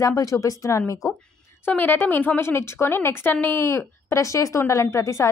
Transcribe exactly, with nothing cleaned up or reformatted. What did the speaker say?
Example చూపిస్తున్నాను మీకు. So మీరైతే మీ ఇన్ఫర్మేషన్ ఇచ్చుకొని నెక్స్ట్ అన్ని ప్రెస్ చేస్తూ ఉండాలండి ప్రతిసారి.